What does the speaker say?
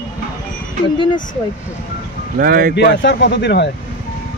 3 দিনের সোয়াই তো। না না, বিয়ে স্যার কতদিন হয়?